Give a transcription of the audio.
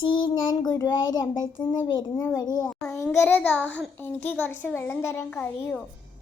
ഞാൻ ഗുരുവായൂർ അമ്പലത്തിൽ നിന്ന് വരുന്ന വഴിയാ. ഭയങ്കര ദാഹം, എനിക്ക് കുറച്ച് വെള്ളം തരാൻ കഴിയുമോ?